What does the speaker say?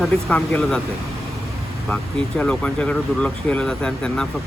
साठीच काम केलं जातं आहे, बाकीच्या लोकांच्याकडे दुर्लक्ष केलं जातं आहे आणि त्यांना फक्त.